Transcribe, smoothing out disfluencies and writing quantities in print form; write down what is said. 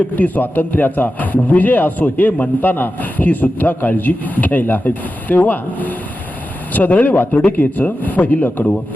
व्यक्ती स्वातंत्र्याचा विजय असो हे म्हणताना ही सुद्धा काळजी घ्यायला हवी. तेव्हा सदळी वातडिकेचं पहिलं कडवं.